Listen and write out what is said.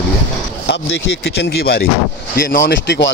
अब देखिए किचन की बारी, ये नॉन स्टिक वाला।